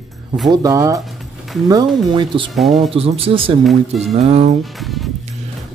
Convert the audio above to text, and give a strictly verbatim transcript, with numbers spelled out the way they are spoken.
Vou dar não muitos pontos, não precisa ser muitos não.